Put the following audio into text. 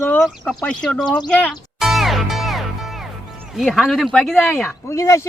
તો કપાસ્યો ડોહો ક્યાં? ઈ હાન સુધી પાકી જાય અહીંયા. પૂગી જશે.